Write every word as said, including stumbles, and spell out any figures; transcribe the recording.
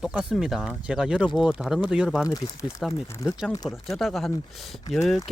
똑같습니다. 제가 열어보 다른 것도 열어봤는데 비슷비슷합니다. 늑장풀 어쩌다가 한 열 개.